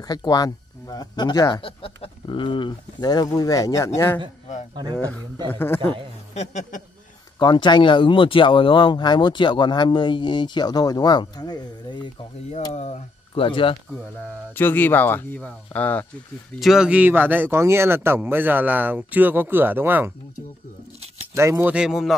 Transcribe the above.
Khách quan. Đúng chưa? Ừ, đấy là vui vẻ nhận nhá. Còn chanh là ứng 1 triệu rồi đúng không? 21 triệu còn 20 triệu thôi đúng không? Tháng này ở đây có cái cửa chưa? Cửa là chưa ghi vào à? Chưa ghi vào. À, chưa ghi vào đây có nghĩa là tổng bây giờ là chưa có cửa đúng không? Đúng, chưa có cửa. Đây mua thêm hôm nọ.